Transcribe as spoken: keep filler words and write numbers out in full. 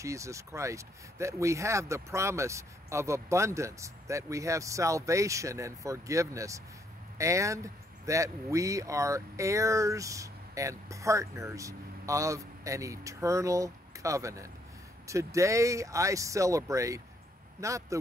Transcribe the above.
Jesus Christ, that we have the promise of abundance, that we have salvation and forgiveness, and that we are heirs and partners of an eternal covenant. Today I celebrate not the